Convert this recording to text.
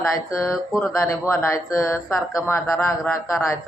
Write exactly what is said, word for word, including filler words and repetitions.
बोलायचं, कुरदाने बोलायचं, सारखं माझा राग राग करायचा.